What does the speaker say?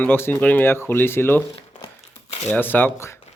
Unboxing কৰিম। এয়া খুলিছিলোঁ, এয়া চাওক।